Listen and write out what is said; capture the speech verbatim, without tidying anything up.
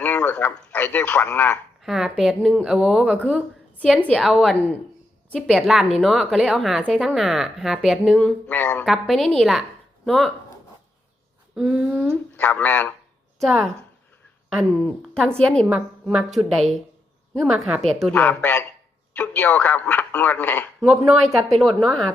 หนึ่งเลยครับ ไอ้ที่ฝันนะ ห้าแปดหนึ่งโอ้ก็คือเซียนสิเอาอันสิบแปดล้านนี่เนาะก็เลยเอาหาใส่ทั้งหน้าห้าแปดหนึ่ง แมน กลับไปในนี่ล่ะ เนาะอืม ครับแมน จ้าอันทางเซียนนี่มักมักชุดใดหรือมักห้าแปดตัวเดียว ห้าแปดชุดเดียวครับ งวดนี้ งบน้อยจัดไปโลดเนาะหา